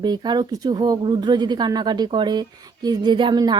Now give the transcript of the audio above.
কারও কিছু হোক, রুদ্র যদি কান্নাকাটি করে কি যদি আমি না।